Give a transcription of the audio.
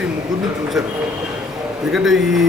ఈ ముగ్గురిని చూశారు. ఎందుకంటే ఈ